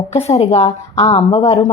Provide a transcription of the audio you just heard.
ఒక్కసారిగా ఆ అమ్మవారు.